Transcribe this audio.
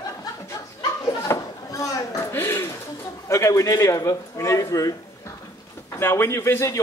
Okay, we're nearly over. We're nearly through. Now, when you visit your